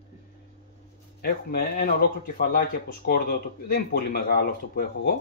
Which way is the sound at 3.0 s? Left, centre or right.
Left.